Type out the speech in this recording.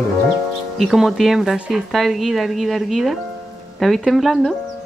Y como tiembla, así está erguida, erguida, erguida. ¿La veis temblando?